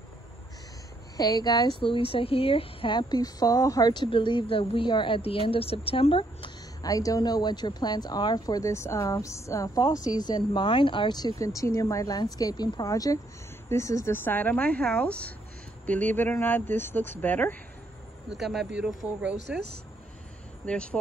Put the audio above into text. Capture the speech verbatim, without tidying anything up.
Hey guys, Louisa here. Happy fall. Hard to believe that we are at the end of September. I don't know what your plans are for this uh, uh, fall season. Mine are to continue my landscaping project. This is the side of my house. Believe it or not, this looks better. Look at my beautiful roses. There's four.